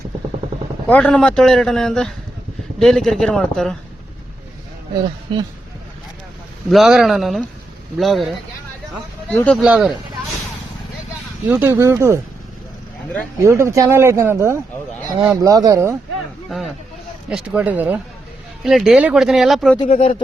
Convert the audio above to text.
ಕೊಟ್ರನ ಮತ್ತೆ ಒಳ್ಳೆ ರಿಟರ್ನ್ ಅಂತ ಡೈಲಿ ಕಿರಿಕಿರಿ ಮಾಡ್ತಾರೆ. ಹ್ಞೂ, ಬ್ಲಾಗರ್ ಅಣ್ಣ ನಾನು, blogger, YouTube blogger, YouTube channel ಐತೆ ನಂದು. ಹಾಂ, ಬ್ಲಾಗರು. ಹಾಂ, ಎಷ್ಟು ಕೊಟ್ಟಿದ್ದಾರೆ? ಇಲ್ಲ, ಡೈಲಿ ಕೊಡ್ತೀನಿ ಎಲ್ಲ. ಪ್ರತಿ ಬೇಕಾದ್ರೆ.